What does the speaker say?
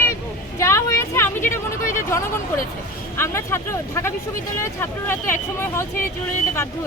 যা হয়েছে আমি যেটা মনে করি যে জনগণ করেছে। আমরা ছাত্র, ঢাকা বিশ্ববিদ্যালয়ের ছাত্ররা তো একসময় হল ছেড়ে চলে যেতে বাধ্য।